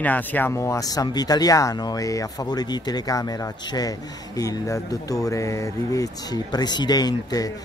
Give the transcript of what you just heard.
Siamo a San Vitaliano e a favore di telecamera c'è il dottore Rivezzi, presidente